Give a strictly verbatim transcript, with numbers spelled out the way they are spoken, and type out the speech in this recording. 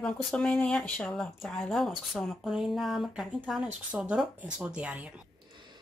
Baan ku sameynayaa, insha Allahu tacaala. Waan isku soo noqonaynaa markaan intaana isku soo daro een soo diyaariyo.